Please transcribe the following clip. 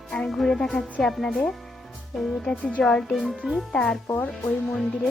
আমি ঘুরে দেখাচ্ছি আপনাদের। এটা হচ্ছে জল ট্যাঙ্কি, তারপর ওই মন্দিরের।